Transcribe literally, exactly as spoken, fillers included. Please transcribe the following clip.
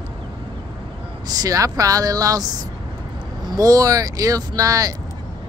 Shit, I probably lost more, if not.